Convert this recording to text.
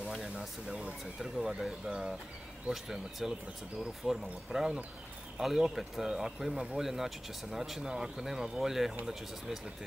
Naselja, ulica i trgova, da poštujemo cijelu proceduru formalno pravnu, ali opet, ako ima volje, naći će se načina, ako nema volje, onda će se smisliti.